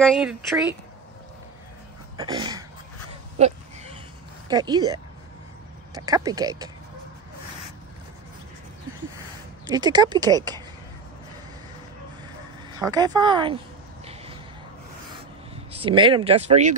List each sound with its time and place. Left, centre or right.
0.0 s speech: centre
2.1 s speech: centre
3.3 s a sound: centre
4.5 s speech: centre
9.7 s speech: centre
12.7 s speech: centre
14.0 s a sound: centre
15.7 s speech: centre